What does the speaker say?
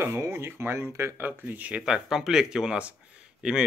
Но у них маленькое отличие. Итак, в комплекте у нас имеется.